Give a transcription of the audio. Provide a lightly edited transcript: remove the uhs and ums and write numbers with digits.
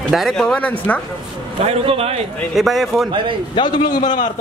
Direct Pawan Hans ना। भाई रुको भाई। ए भाई, ये फोन। जाओ तुम लोग, तुम्हारा मारता।